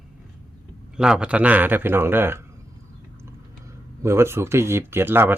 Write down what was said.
ลาวพัฒนาเด้อพี่น้องเด้อ เมื่อวันศุกร์ที่ 27 ลาวพั